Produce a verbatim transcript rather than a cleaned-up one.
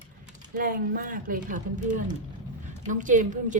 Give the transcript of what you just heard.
แรงมากเลยค่ะเพื่อนๆ น้องเจมส์เพิ่งจะ